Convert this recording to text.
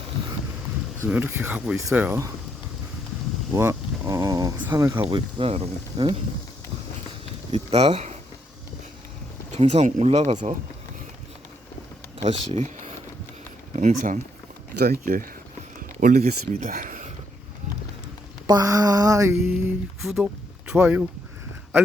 지금 이렇게 가고 있어요. 산을 가고 있고요, 여러분들. 이따 정상 올라가서 다시 영상 짧게 올리겠습니다. 바이. 구독, 좋아요.